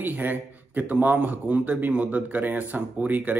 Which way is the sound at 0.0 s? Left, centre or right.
Right.